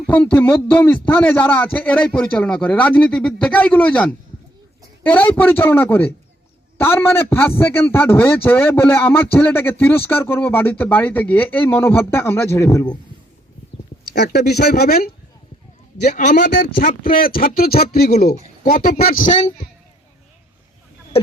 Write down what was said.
পন্থী মধ্যম স্থানে যারা আছে এরাই পরিচালনা করে। রাজনীতিবিদ থেকে এইগুলো যান, এরাই পরিচালনা করে। তার মানে first second third হয়েছে বলে আমার ছেলেটাকে তিরস্কার করব বাড়িতে বাড়িতে গিয়ে, এই মনোভাবটা আমরা ঝেড়ে ফেলবো। একটা বিষয় ভাবেন যে আমাদের ছাত্রছাত্রীগুলো কত পার্সেন্ট।